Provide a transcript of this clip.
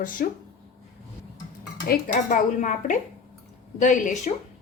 કરશું. એક આ બાઉલમાં આપણે દહીં લેશું.